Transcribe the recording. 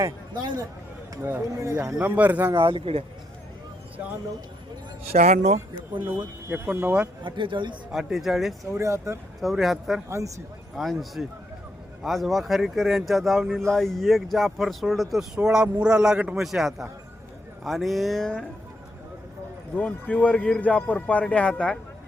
नाही नाही. बरं, या नंबर सांगा अलीकडे. 96. 96. 89. 89. 48. 48. 74. 74. 80. 80. आज वाखारीकर यांच्या दावणीला एक जाफर सोडलं तर 16 मुरा लागट म्हशी आता आणि दोन प्युअर गिर जाफर पारड्या हाता.